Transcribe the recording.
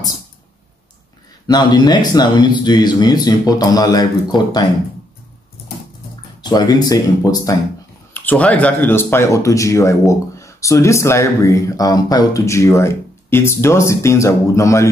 Now the next thing we need to do is we need to import another library called time. So I'm going to say import time. So how exactly does PyAutoGUI work? So this library, PyAutoGUI, it does the things that we would normally